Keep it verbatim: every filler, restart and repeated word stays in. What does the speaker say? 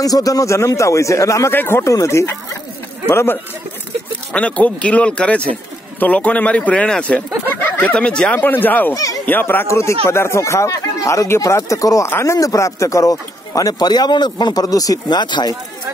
સંશોધનો જન્મતા હોય છે, એટલે આમાં કઈ ખોટું નથી, બરાબર? અને ખૂબ કિલોલ કરે છે. તો લોકોને મારી પ્રેરણા છે કે તમે જ્યાં પણ જાઓ ત્યાં પ્રાકૃતિક પદાર્થો ખાઓ, આરોગ્ય પ્રાપ્ત કરો, આનંદ પ્રાપ્ત કરો અને પર્યાવરણ પણ પ્રદૂષિત ના થાય.